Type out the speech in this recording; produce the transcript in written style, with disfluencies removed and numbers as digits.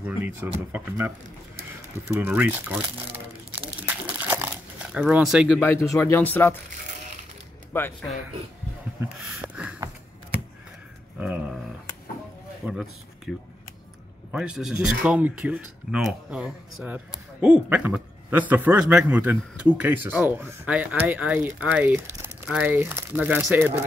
Needs on the fucking map. The Floowandereeze card. Everyone say goodbye to Zwart Janstraat. Bye. Well, that's cute. Why is this in here? Just call me cute. No. Oh, sad. Oh, Magnamhut. That's the first Magnamhut in two cases. Oh, I'm not gonna say it, but.